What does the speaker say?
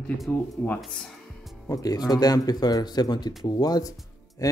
72 watts. Okay, so the amplifier 72 watts.